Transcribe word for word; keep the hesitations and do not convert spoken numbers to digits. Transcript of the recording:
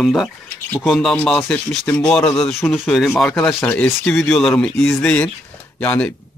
Bu konudan bahsetmiştim. Bu arada da şunu söyleyeyim arkadaşlar, eski videolarımı izleyin. Yani.